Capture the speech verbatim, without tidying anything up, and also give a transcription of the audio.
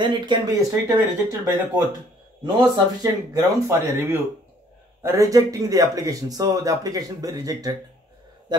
Then it can be straight away rejected by the court. No sufficient ground for a review. Rejecting the application. So the application be rejected. The